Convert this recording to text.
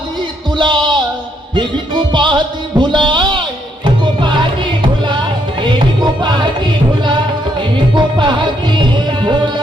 तुला, हे विकू पाहती भुला. विकू पाहती भुला, हे विकू पाहती भुला, हे विकू पाहती भुला.